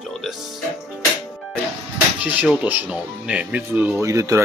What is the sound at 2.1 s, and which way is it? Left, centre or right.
Speech, right.